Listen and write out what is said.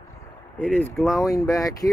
It is glowing back here.